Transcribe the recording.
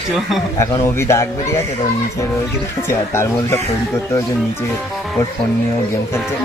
এখন অভি ডাকবে, ঠিক আছে? তো নিচে রয়েছে, ঠিক আছে? আর তার মধ্যে সব তৈরি করতে হয়েছে, নিচে ওর ফোন নিয়েও গেম খেলছে।